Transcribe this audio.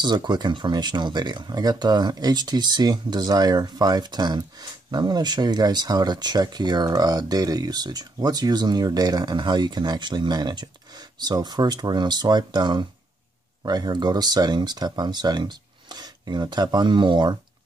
This is a quick informational video. I got the HTC Desire 510, and I'm going to show you guys how to check your data usage, what's using your data, and how you can actually manage it. So first we're going to swipe down right here, go to settings, tap on settings. You're going to tap on more.